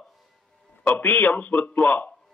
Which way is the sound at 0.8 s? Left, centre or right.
Left.